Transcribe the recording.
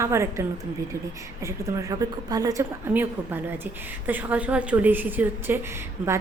আবার একটা নতুন ভিডিও নিয়ে। আশা করি তোমরা সবাই খুব ভালো আছো, আমিও খুব ভালো আছি। তো সকাল সকাল চলে এসেছি হচ্ছে।